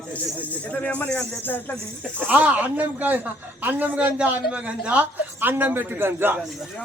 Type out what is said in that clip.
ఎట్లా మీ అమ్మని ఎట్లా ఎట్లా? అన్నం గంజ, అన్నం గంజ, అన్నం పెట్టు గంజ.